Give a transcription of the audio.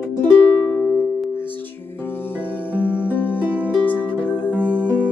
As trees of green.